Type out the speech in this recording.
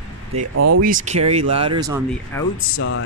They always carry ladders on the outside.